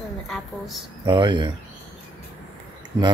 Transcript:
And apples. Oh, yeah.